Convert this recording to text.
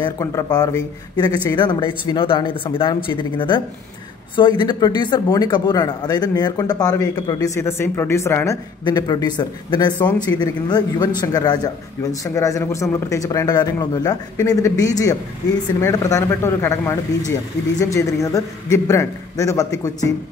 നേർക്കൊണ്ട പാർവി ഇതൊക്കെ ചെയ്ത നമ്മുടെ H വിനോദാണ് ഇത് സംവിധാനം ചെയ്തിരിക്കുന്നത്. സോ ഇതിന്റെ പ്രൊഡ്യൂസർ ബോണി കപൂറാണ്. അതായത് നേർക്കൊണ്ട പാർവയൊക്കെ പ്രൊഡ്യൂസ് ചെയ്ത സെയിം പ്രൊഡ്യൂസറാണ് ഇതിന്റെ പ്രൊഡ്യൂസർ. ഇതിന്റെ സോങ് ചെയ്തിരിക്കുന്നത് യുവൻ ശങ്കർ രാജ. യുവൻ ശങ്കർ രാജനെ കുറിച്ച് നമ്മൾ പ്രത്യേകിച്ച് പറയേണ്ട കാര്യങ്ങളൊന്നുമില്ല. പിന്നെ ഇതിന്റെ BGM, ഈ സിനിമയുടെ പ്രധാനപ്പെട്ട ഒരു ഘടകമാണ് BGM. ഈ BGM ചെയ്തിരിക്കുന്നത് ഗിബ്രാൻ, അതായത് വത്തിക്കുച്ചി,